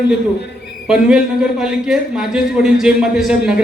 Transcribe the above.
देतो. पनवेल नगरपालिकेत माझेच वडील जय माते साहेब नगर.